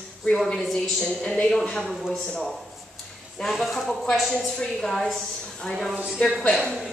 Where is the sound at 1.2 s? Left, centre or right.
Centre.